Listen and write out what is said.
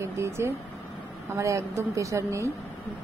দিয়েছে। আমার একদম প্রেশার নেই।